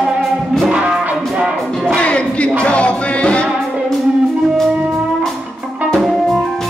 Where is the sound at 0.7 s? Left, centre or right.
Centre.